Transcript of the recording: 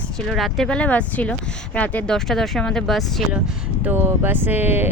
ছিল, রাত্রেবেলায় বাস ছিল, রাতের 10টা 10-এ আমাদের বাস ছিল। তো বাসে।